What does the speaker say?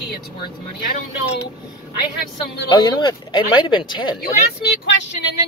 It's worth money. I don't know. I have some little... Oh, you know what? It might have been 10. You asked me a question and then